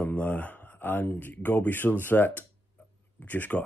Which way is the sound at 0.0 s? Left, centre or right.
Left.